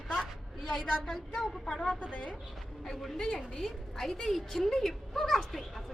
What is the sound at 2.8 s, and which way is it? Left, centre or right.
Speech, centre.